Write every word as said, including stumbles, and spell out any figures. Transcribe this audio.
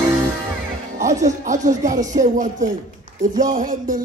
I just, I just gotta say one thing. If y'all hadn't been